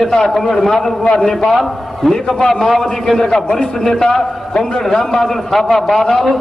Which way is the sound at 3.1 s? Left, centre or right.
Centre.